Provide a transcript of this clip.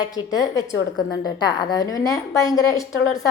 ആക്കിയിട്ട് വെച്ച് കൊടുക്കുന്നുണ്ട് കേട്ടോ. അതവന് പിന്നെ ഭയങ്കര ഇഷ്ടമുള്ളൊരു.